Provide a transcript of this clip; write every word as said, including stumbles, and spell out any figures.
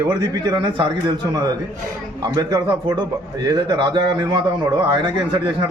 ఎవరు తీపించారు అనేది సార్కి తెలుసున్నది. అది అంబేద్కర్ సార్ ఫోటో ఏదైతే రాజ్యాంగ నిర్మాత ఉన్నాడో ఆయనకే ఇన్సర్ట్ చేసినట్లు.